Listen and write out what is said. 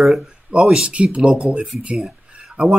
Always keep local if you can. I want